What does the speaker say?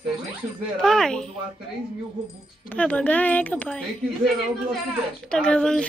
Se a gente zerar, pai. Eu vou doar 3 mil Robux pro Pai, jogo. Eca, pai. Tem que zerar o Block Dash. Tá gravando.